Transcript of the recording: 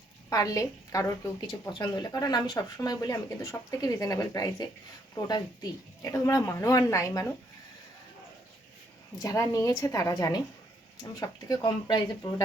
পারলে কারোর কেউ কিছু পছন্দ হলে, কারণ আমি সবসময় বলি আমি কিন্তু সবথেকে রিজনেবল প্রাইসে প্রোডাক্ট দিই, এটা তোমরা মানো আর নাই মানো, যারা নিয়েছে তারা জানে আমি সবথেকে কম প্রাইসে প্রোডাক্ট।